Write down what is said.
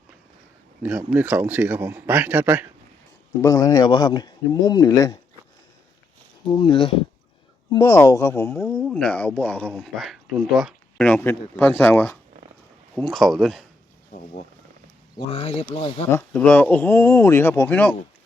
นี่ครับนี่เขาองสีครับผมไปชัดไป เบิ้งแล้วเนี่ยเอาบ่ครับนี่อยู่มุมนี่เลย มุมนี่เลย บ่เอาครับผมโอ้น่าเอาบ่เอาครับผมไปตุนตัวพี่น้องเพชรพันสร้างว่า คุ้มเข่าด้วย เอาบ่ ว้ายเรียบร้อยครับ เนาะเรียบร้อยโอ้โหนี่ครับผมพี่น้อง